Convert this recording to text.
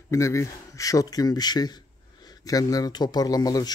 Bir nevi şot gibi bir şey. Kendilerini toparlamaları için.